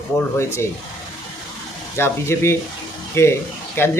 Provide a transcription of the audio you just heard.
Pole হয়েছে, যা বিজেপিকে কেন্দ্রীয়।